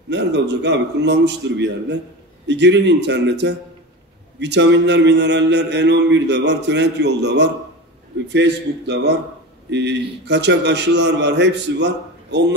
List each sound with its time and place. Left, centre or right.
0.1 s a man's voice: right